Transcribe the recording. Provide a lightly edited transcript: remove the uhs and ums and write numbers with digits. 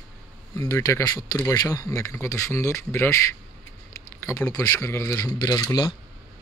2 টাকা 70 পয়সা। দেখেন কত সুন্দর ব্রাশ, কাপড় পরিষ্কার করা ব্রাশগুলা।